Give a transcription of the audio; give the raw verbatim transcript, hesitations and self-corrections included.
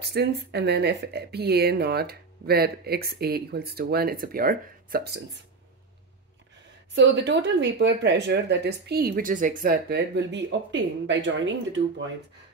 Substance, and then if P A naught where X A equals to one, it's a pure substance. So the total vapor pressure, that is P, which is exerted, will be obtained by joining the two points.